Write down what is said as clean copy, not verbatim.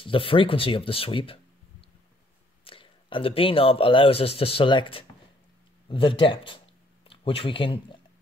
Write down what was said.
The frequency of the sweep, and the B knob allows us to select the depth, which we can